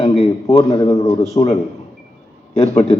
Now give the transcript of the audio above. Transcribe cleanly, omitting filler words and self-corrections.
அங்கே போர் நடைபெறுகிற ஒரு சூழல் ஏற்பட்டிருக்கிறது.